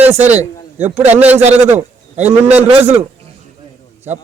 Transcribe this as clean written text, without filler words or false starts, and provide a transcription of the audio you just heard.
సరే ఎప్పుడు అన్యాయం జరగదు. అవి నిన్న రోజులు.